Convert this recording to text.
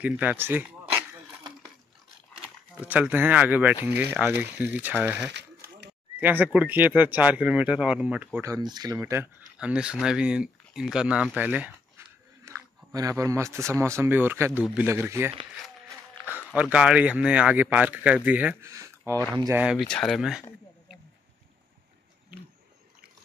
Pepsi. तो चलते हैं आगे, बैठेंगे आगे क्योंकि छाया है। यहाँ से कुड़की है 4 किलोमीटर और मटकोट है 19 किलोमीटर। हमने सुना भी इनका नाम पहले। और यहाँ पर मस्त सा मौसम भी हो रखा है, धूप भी लग रखी है। और गाड़ी हमने आगे पार्क कर दी है और हम जाए अभी छारे में।